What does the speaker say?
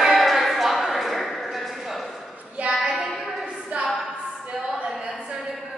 In the right spot though, right here? Or is that too close? Yeah, I think we were stopped still and then started moving.